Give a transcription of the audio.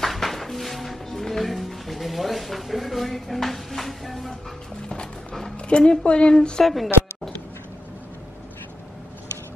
You can wait for food or you can Can you put in $7?